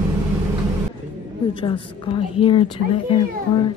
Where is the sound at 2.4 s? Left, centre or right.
Centre.